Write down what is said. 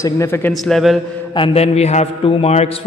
Significance level, and then we have 2 marks.